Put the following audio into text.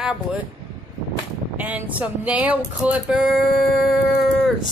Tablet and some nail clippers.